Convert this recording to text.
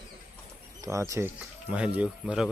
તો આ છે એક મહેલ જેવું, બરાબર.